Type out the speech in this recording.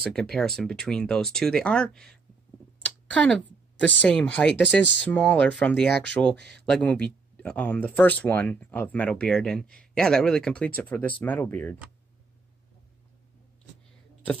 A comparison between those two. They are kind of the same height. This is smaller from the actual LEGO Movie, the first one of Metalbeard, and yeah, that really completes it for this Metalbeard. The